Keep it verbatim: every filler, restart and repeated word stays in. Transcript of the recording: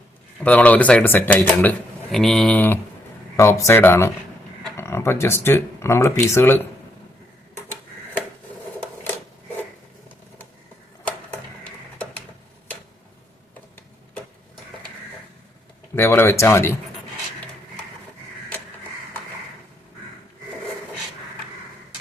അപ്പോൾ നമ്മൾ ഒരു സൈഡ് സെറ്റ് ആയിട്ടുണ്ട്. ഇനി ടോപ്പ് സൈഡാണ്. അപ്പോൾ ജസ്റ്റ് നമ്മൾ പീസുകൾ ഇതേപോലെ വെച്ചാൽ മതി.